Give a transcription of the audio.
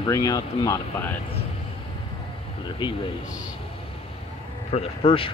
Bring out the modifieds for their heat race. For their first